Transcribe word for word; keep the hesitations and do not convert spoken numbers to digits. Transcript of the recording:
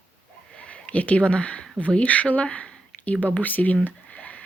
який вона вишила, і бабусі він.